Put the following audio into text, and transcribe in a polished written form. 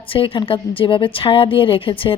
এখানকার যেভাবে ছায়া দিয়ে রেখেছে।